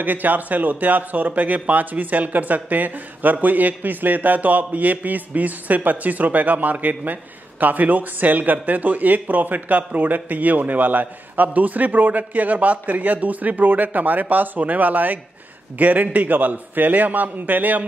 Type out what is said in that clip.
के 4 सेल होते हैं, आप 100 रुपए के 5 भी सेल कर सकते हैं। अगर कोई एक पीस लेता है तो आप ये पीस 20 से 25 रुपए का मार्केट में काफ़ी लोग सेल करते हैं। तो एक प्रॉफिट का प्रोडक्ट ये होने वाला है। अब दूसरी प्रोडक्ट की अगर बात करिए, दूसरी प्रोडक्ट हमारे पास होने वाला है गारंटी का बल्ब। पहले हमने